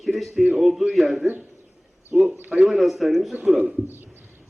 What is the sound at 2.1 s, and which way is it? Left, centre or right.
Speech, right.